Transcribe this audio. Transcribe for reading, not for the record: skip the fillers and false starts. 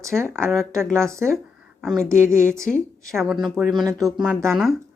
আরও একটা গ্লাসে আমি দিয়ে দিয়েছি সামান্য পরিমাণে তোকমার দানা।